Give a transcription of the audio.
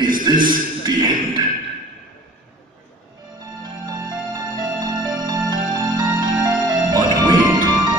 Is this the end? But wait.